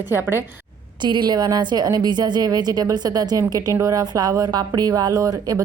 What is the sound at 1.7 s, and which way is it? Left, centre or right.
Speech, right.